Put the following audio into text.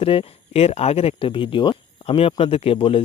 এর আগের একটা ভিডিও আমি আপনাদেরকে বলে।